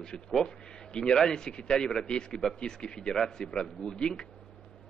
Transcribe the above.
Житков, генеральный секретарь Европейской Баптистской Федерации брат Гулдинг.